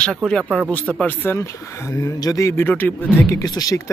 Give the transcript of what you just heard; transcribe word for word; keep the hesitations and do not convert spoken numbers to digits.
আশা করি আপনারা বুঝতে পারছেন। যদি ভিডিওটি থেকে কিছু শিখতে